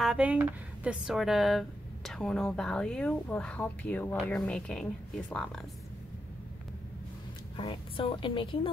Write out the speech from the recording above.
Having this sort of tonal value will help you while you're making these llamas. All right, so in making the